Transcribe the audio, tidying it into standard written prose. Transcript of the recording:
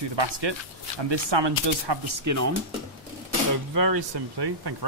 The basket, and this salmon does have the skin on, so very simply, thank you.